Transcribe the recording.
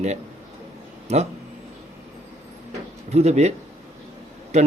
နဲ့နော်အထူးသဖြင့်။